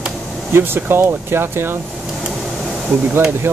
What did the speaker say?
Give us a call at Cowtown. We'll be glad to help.